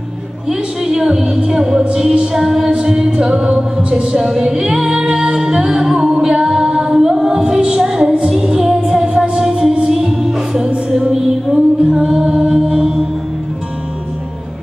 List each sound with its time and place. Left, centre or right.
0.5 s music: centre
5.0 s a capella: right
8.3 s music: centre